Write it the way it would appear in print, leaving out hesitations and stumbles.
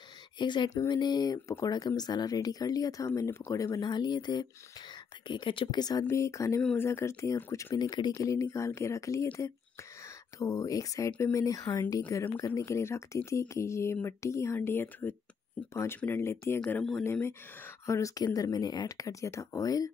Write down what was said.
एक साइड पे मैंने पकौड़ा का मसाला रेडी कर लिया था, मैंने पकौड़े बना लिए थे ताकि केचप के साथ भी खाने में मज़ा करती हैं, और कुछ मैंने कढ़ी के लिए निकाल के रख लिए थे। तो एक साइड पे मैंने हांडी गर्म करने के लिए रख दी थी कि ये मिट्टी की हांडी है तो 5 मिनट लेती है गर्म होने में, और उसके अंदर मैंने ऐड कर दिया था ऑयल।